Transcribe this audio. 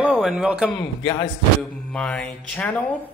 Hello and welcome guys to my channel.